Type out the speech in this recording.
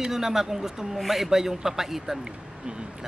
Sino naman kung gusto mo maiba yung papaitan mo?